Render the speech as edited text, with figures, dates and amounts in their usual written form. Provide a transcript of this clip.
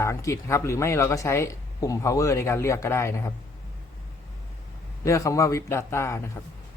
อังกฤษครับ หรือไม่เราก็ใช้ปุ่ม power ในการเลือกก็ได้นะครับ เลือกคำว่า Wipe Data นะครับ